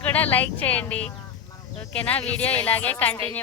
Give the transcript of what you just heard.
కూడా లైక్ చేయండి. ఓకేనా? వీడియో ఇలాగే కంటిన్యూ.